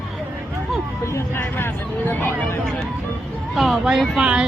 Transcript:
เป็นเรื่องง่ายมากเลยไม่รู้จะต่อยังไง ต่อ Wi-Fi.